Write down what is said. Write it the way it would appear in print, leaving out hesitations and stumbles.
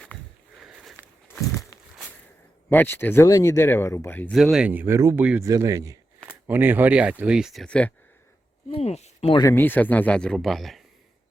Бачите, зелені дерева рубають, зелені, вирубують зелені. Вони горять, листя. Це, ну, може, місяць назад зрубали.